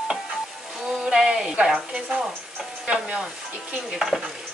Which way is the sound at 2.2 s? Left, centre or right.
Centre.